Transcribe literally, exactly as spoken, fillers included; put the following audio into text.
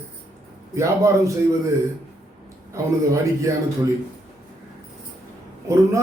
வியாபாரம் செய்வது அவனது வாடிக்கையான தொழில். ஒரு நாள்.